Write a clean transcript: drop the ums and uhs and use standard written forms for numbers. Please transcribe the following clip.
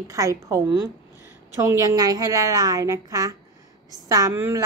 ไข่ผง ชงยังไงให้ละลายนะคะ สำห